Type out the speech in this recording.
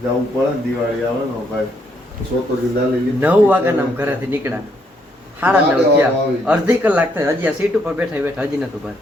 જવું પડે ને, દિવાળી આવે ને ભાઈ, સોતોજી લાલી. 9 વાગ્યાના આમ ઘરેથી નીકળ્યા, 9:30 થયા, અડધી કલાક થઈ, હજી આ સીટ ઉપર બેઠા બેઠા હજી નથી ઉભા.